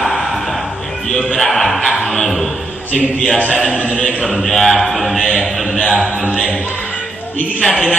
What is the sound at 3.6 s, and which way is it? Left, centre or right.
Speech, left.